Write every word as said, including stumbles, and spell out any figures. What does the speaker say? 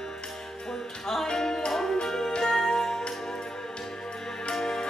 For time won't mend.